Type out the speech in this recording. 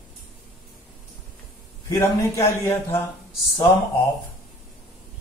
फिर हमने क्या लिया था? Sum of.